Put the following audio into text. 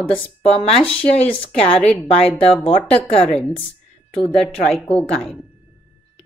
The spermatia is carried by the water currents to the trichogyne.